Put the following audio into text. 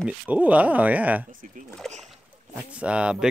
Oh wow, yeah. That's a good one. That's big.